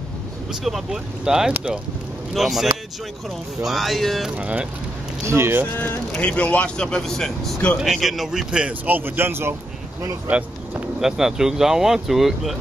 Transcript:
What's good, my boy? It's alright though. You know what I'm saying? Joint caught on fire. All right. You know what I'm saying? And he been washed up ever since. Good. Ain't getting no repairs. Over, Dunzo. That's not true, because I don't want to.